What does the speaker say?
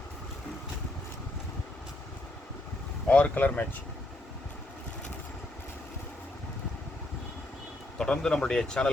6 colour match. தொடர்ந்து நம்மளுடைய channel.